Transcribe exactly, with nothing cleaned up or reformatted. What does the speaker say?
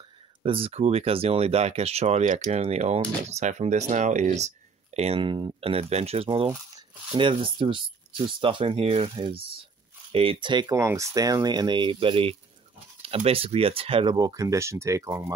This is cool because the only diecast Charlie I currently own, aside from this now, is in an Adventures model. And they have this two, two stuff in here is a take-along Stanley and a very, basically a terrible condition take-along.